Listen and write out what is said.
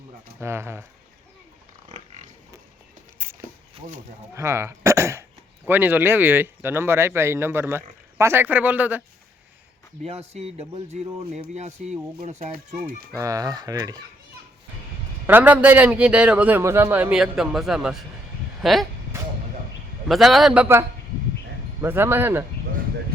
હા, કોઈની જો લેવી હોય તો નંબર આપ્યા, એ નંબરમાં પાછા એક ફરી બોલ દો તો. 8200895924. હા, રેડી. રામ રામ દૈરા ને કી દૈરો, બધો મજામાં? એમ એકદમ મજામાં છે. હે, મજામાં છે ને બાપા? મજામાં છે ને?